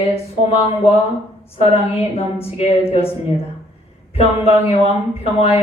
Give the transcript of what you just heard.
소망과 사랑이 넘치게 되었습니다. 평강의 왕, 평화의